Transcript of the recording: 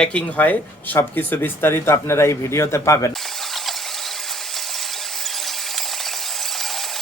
Packing হয়, সবকিছু বিস্তারিত আপনারা এই ভিডিওতে পাবেন।